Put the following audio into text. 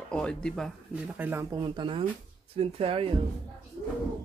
O, di ba? Hindi na kailangan pumunta ng sementeryo.